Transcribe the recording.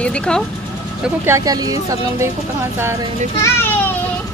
ये दिखाओ, देखो क्या क्या लिए सब लोग, देखो कहाँ से आ रहे हैं, देखो।